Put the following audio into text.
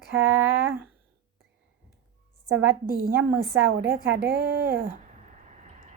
ค่ะ สวัสดียามมื้อเช้าเด้อค่ะเด้อ